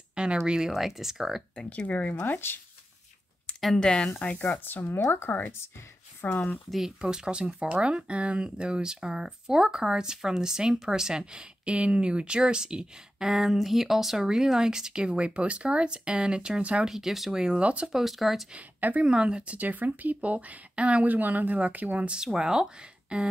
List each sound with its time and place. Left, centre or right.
0.1 s a sound: centre
0.5 s speech: centre
1.9 s speech: left
3.8 s speech: centre
4.4 s speech: left
6.2 s speech: left
7.0 s speech: centre
16.8 s speech: centre
17.6 s speech: right
17.9 s speech: centre
18.5 s speech: right
19.0 s a woman's voice: centre
22.1 s speech: centre